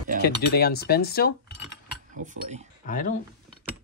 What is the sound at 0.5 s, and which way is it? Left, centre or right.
Speech, left.